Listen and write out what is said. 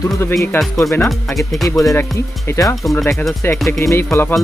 দ্রুত বেগে কাজ করবে না, আগে থেকেই বলে রাখি। এটা তোমরা দেখা যাচ্ছে একটা ক্রিমেই ফলাফল।